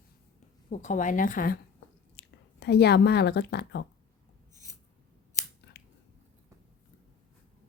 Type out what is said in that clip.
ผูกเขาไว้นะคะ ถ้ายาวมากเราก็ตัดออก